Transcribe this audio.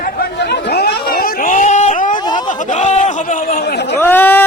হবে হবে হবে।